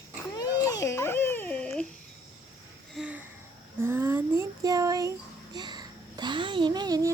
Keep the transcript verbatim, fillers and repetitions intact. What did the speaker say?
นอนนิดเดียวเอง ได้แม่อยู่นี่。